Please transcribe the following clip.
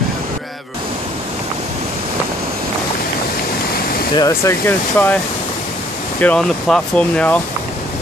Yeah, so I'm gonna try get on the platform now.